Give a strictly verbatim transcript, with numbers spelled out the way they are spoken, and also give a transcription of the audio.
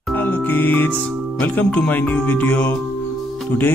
Hello kids, welcome to my new video. Today